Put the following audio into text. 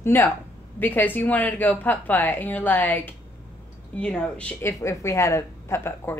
No, because you wanted to go putt-putt, and you're like, you know, if we had a putt-putt course.